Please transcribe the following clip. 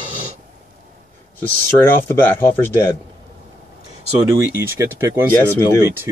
Just straight off the bat, Hoffer's dead. So do we each get to pick one? Yes, so we do.